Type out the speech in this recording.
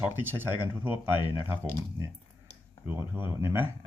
ชอล์กที่ใช้กันทั่วๆไปนะครับผมเนี่ย ดูทั่วเห็นไหม